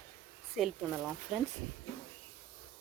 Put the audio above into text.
Sale பண்ணலாம் friends.